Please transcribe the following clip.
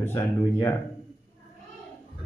Urusan dunya.